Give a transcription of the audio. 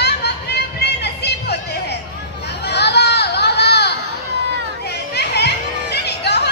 अपने अपने नसीब होते हैं। वाह वाह वाह। कहते हैं जो निगाहों।